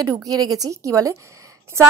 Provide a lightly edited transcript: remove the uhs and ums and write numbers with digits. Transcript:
ঢুকিয়ে রেখেছি, কি বলে।